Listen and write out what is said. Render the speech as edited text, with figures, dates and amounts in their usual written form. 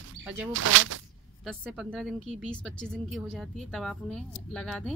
और जब वो पौध 10 से 15 दिन की, 20-25 दिन की हो जाती है, तब आप उन्हें लगा दें।